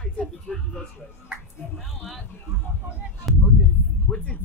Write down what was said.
He take betray Jesus Christ? Okay, wetin?